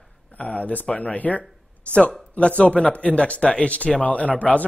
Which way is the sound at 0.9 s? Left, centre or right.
Left.